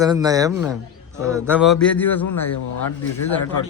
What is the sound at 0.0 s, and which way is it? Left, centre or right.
A man's voice, centre.